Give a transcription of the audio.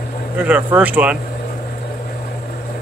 There's our first one.